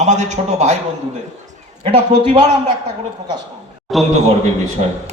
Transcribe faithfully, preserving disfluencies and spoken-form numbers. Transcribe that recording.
আমাদের ছোট ভাই বন্ধুদের। এটা প্রতিবার আমরা একটা করে প্রকাশ করব। অত্যন্ত গর্বের বিষয়।